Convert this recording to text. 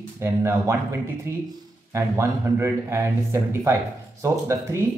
then 123 and 175. So the three